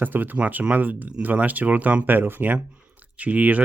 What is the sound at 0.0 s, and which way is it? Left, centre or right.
Speech, right.